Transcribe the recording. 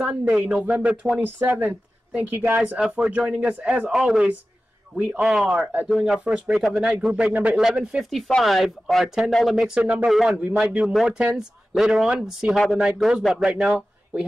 Sunday, November 27th. Thank you guys for joining us. As always, we are doing our first break of the night, group break number 1155, our $10 mixer number 1. We might do more 10s later on to see how the night goes, but right now we